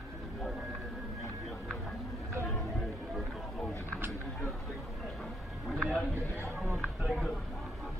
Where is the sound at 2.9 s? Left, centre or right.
Centre.